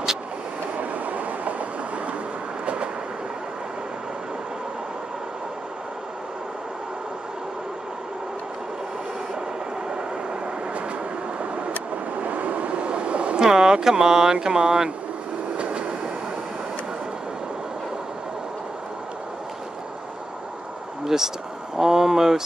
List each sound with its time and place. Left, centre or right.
0.7 s vehicle: right
2.6 s train: right
11.6 s vehicle: right
13.4 s speech: right
15.5 s train: right
21.0 s a sound: centre
21.7 s speech: centre